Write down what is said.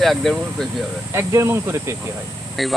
1-1.5 মণ পেঁপে হবে। 1-1.5 মণ করে পেঁপে হয়। এই।